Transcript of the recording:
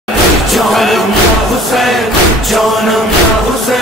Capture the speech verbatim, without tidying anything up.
जानम या हुसैन, जानम या हुसैन।